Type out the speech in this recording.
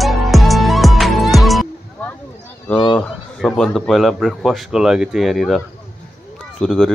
र सबभन्दा पहिला ब्रेकफास्टको लागि चाहिँ यहाँनिर सुरु गरी।